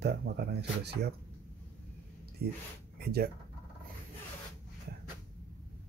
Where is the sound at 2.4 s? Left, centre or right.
Right.